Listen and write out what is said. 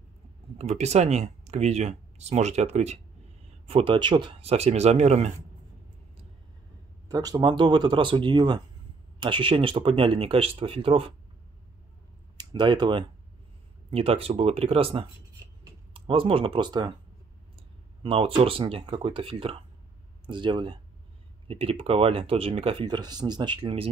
В описании к видео сможете открыть фотоотчет со всеми замерами. Так что Мандо в этот раз удивило. Ощущение, что подняли не качество фильтров. До этого не так все было прекрасно. Возможно, просто на аутсорсинге какой-то фильтр сделали и перепаковали тот же микрофильтр с незначительными изменениями.